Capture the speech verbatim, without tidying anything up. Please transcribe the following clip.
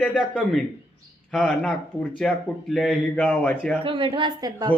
त्या कमेंट हा नागपूरच्या कुठल्याही गावाच्या. कमेंट वाचतात बाबा.